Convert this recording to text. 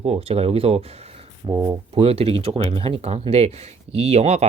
제가 여기서 뭐 보여드리긴 조금 애매하니까. 근데 이 영화가